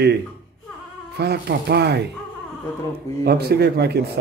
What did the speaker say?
Fala com o papai. Fica tranquilo. Ó pra você ver como é que ele sai.